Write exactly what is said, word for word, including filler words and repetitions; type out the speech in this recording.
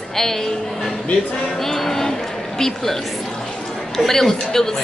A mm, B plus. But it was it was.